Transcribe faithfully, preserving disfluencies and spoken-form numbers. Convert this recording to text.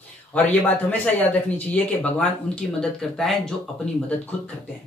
और ये बात हमेशा याद रखनी चाहिए कि भगवान उनकी मदद करता है जो अपनी मदद खुद करते हैं।